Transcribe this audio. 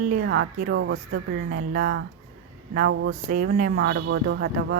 ಅಲ್ಲಿ ಹಾಕಿರೋ ವಸ್ತುಗಳನ್ನೆಲ್ಲ ನಾವು ಸೇವನೆ ಮಾಡ್ಬೋದು ಅಥವಾ.